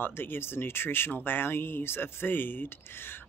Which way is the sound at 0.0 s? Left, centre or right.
Left.